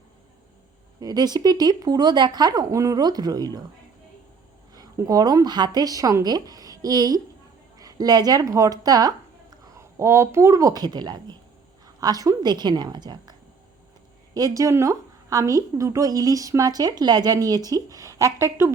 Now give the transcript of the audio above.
রেসিপিটি পুরো দেখার অনুরোধ রইল। গরম ভাতের সঙ্গে এই লেজার ভর্তা অপূর্ব খেতে লাগে। আসুন দেখে নেওয়া যাক। এর জন্য আমি দুটো ইলিশ মাছের লেজা নিয়েছি, একটা একটু।